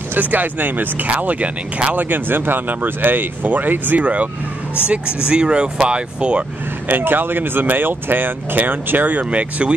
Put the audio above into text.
This guy's name is Caligan, and Caligan's impound number is A4806054. And Caligan is a male tan Cairn Terrier mix who we